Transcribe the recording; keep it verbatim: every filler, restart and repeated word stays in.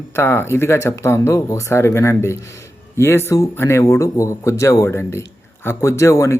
ఎంత ఇదిగా చెప్తా ఉందో ఒకసారి వినండి. యేసు అనేవాడు ఒక కొజ్జావాడండి. ఆ కొజ్జావోనికి.